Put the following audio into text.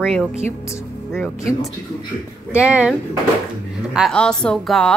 Real cute, real cute. Then I also got